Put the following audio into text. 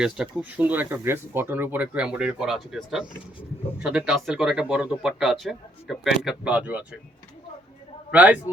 ড্রেসটা খুব সুন্দর একটা ড্রেস, কটনের উপর একটু এমব্রয়ডারি করা আছে ড্রেসটা, সাথে টাসেল করা একটা বড় দোপাট্টা আছে, একটা প্যান্ট কাট প্লাজো আছে। প্রাইস।